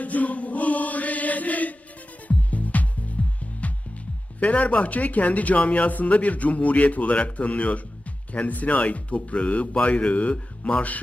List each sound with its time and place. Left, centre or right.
0.0 s chant: left
2.2 s music: left
4.4 s speech: left